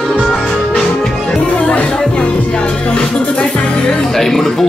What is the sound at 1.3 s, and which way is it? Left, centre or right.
Music, left.